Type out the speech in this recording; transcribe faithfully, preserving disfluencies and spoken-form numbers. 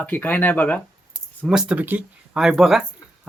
बाकी काय नाही बघा, मस्तपैकी आहे बघा.